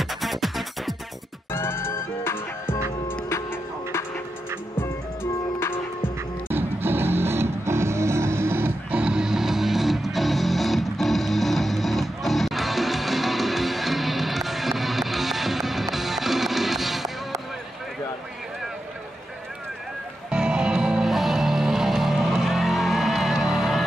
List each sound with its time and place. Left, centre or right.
0.0 s music: centre
1.5 s music: left
4.7 s music: left
6.5 s music: right
8.9 s music: centre
20.2 s music: centre